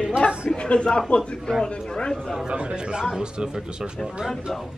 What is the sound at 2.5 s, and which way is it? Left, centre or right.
A man's voice, right.